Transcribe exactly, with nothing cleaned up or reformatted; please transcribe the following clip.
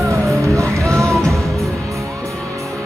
Rock on.